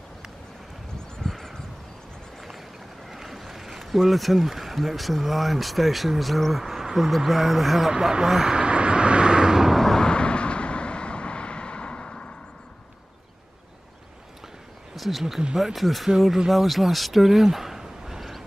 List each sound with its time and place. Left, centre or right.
1.2 s a sound: centre
3.1 s speech: centre
8.5 s vehicle: right
9.8 s vehicle: centre
15.0 s speech: centre